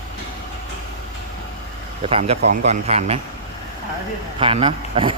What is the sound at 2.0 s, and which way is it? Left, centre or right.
Speech, centre.